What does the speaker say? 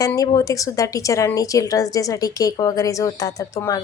त्यांनी बहुतेक सुद्धा टीचरांनी चिल्ड्रन्स डेसाठी केक वगैरे जो होता तर तो.